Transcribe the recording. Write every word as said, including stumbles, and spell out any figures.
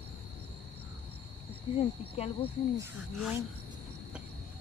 Es que sentí que algo se me subió.